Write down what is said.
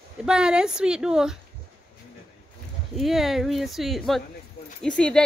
The banana is sweet though. Yeah, real sweet. But you see,